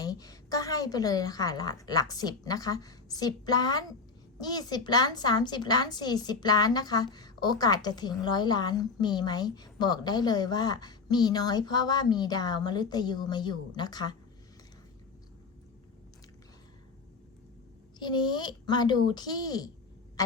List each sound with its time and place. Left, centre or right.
0.0 s a woman's voice: centre
18.0 s a woman's voice: centre
20.2 s a sound: centre